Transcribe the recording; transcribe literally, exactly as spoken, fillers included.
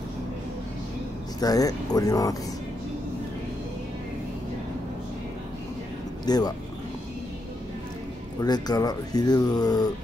下へ降ります。では、これから昼。